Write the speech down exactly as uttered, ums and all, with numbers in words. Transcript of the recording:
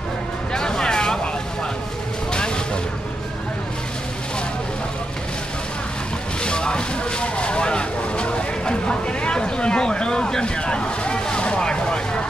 这个。